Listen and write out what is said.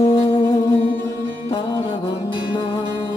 따라갔나.